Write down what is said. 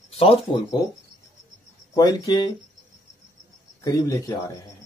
South pole को coil के करीब लेके आ रहे हैं।